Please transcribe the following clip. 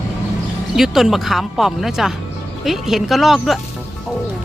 อยู่ต้นมะขามป้อมนะจ๊ะเอ๊ะเห็นกระรอกด้วย โอ้